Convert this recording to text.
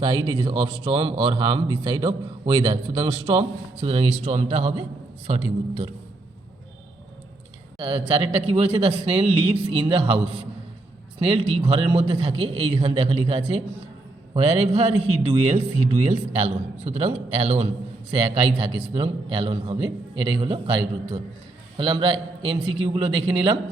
এই যে of storm or harm beside of weather, সুতরাং স্টর্ম, সুতরাং এই স্টর্মটা হবে সঠিক উত্তর। চারেরটা কী বলছে? The snail lives in the house. স্নেলটি ঘরের মধ্যে থাকে। এই যেখানে দেখা লেখা আছে, wherever he dwells, he dwells alone. সুতরাং অ্যালোন, সে একাই থাকে, সুতরাং অ্যালোন হবে। এটাই হলো কারেক্ট উত্তর। তাহলে আমরা এমসিকিউগুলো দেখে নিলাম।